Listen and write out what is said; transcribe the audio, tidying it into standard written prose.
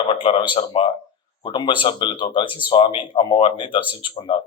భట్ల రవిశర్మ కుటుంబ సభ్యులతో కలిసి స్వామి అమ్మవారిని దర్శించుకున్నారు.